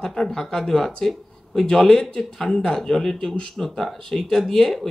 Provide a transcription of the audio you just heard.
মাথাটা ঢাকা দেওয়া আছে, ওই জলের যে ঠান্ডা, জলের যে উষ্ণতা, সেইটা দিয়ে।